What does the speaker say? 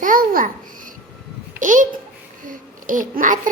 हुआ। एकमात्र।